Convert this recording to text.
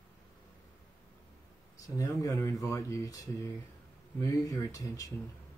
So now I'm going to invite you to move your attention